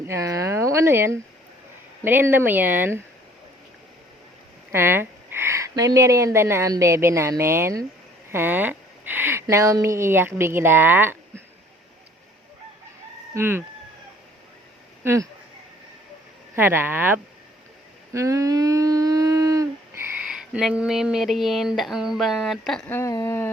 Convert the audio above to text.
Ah, ano yan? Merienda mo yan? Ha? May merienda na ang bebe namin? Ha? Na umiiyak bigla? Mm. Mm. Harap. Mm. Nagmemeryenda ang bata. Ah.